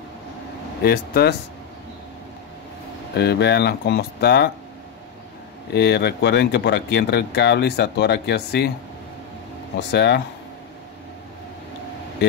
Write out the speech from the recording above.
Estas, véanla cómo está. Recuerden que por aquí entra el cable y se atora aquí así. O sea,